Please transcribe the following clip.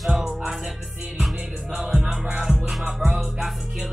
I set the city niggas knowing I'm riding with my bros. Got some killers.